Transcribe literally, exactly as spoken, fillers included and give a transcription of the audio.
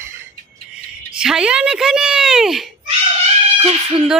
সায়ান এখানে খুব সুন্দর।